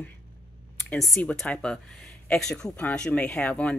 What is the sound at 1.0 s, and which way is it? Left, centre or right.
Speech, centre.